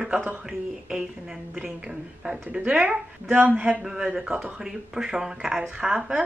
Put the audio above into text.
De categorie eten en drinken buiten de deur. Dan hebben we de categorie persoonlijke uitgaven.